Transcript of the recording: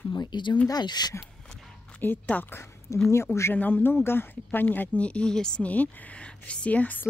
Мы идем дальше. Итак, мне уже намного понятнее и яснее все.